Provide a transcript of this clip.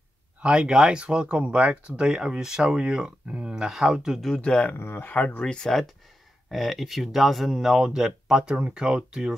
Hi guys, welcome back. Today I will show you how to do the hard reset if you doesn't know the pattern code to your